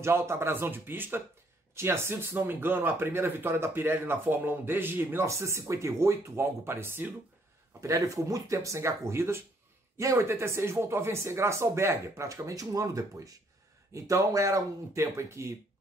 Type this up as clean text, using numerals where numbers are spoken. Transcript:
De alta abrasão de pista. Tinha sido, se não me engano, a primeira vitória da Pirelli na Fórmula 1 desde 1958, algo parecido. A Pirelli ficou muito tempo sem ganhar corridas. E em 86 voltou a vencer graças ao Berger, praticamente um ano depois. Então era um tempo em que